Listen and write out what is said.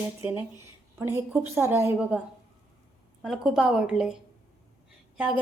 घातले नाही, पण हे खूप सारं आहे बघा, मला खूप आवडलं आहे. ह्या.